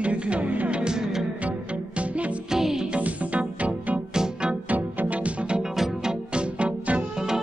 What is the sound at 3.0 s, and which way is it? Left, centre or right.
Music, right.